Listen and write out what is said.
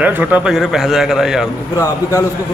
छोटा भाई ने पैसा ज़ाया करा यार। फिर आप भी कल उसको।